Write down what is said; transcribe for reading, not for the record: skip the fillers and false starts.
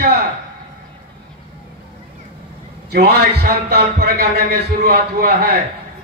जो आज संताल परगना में शुरुआत हुआ है।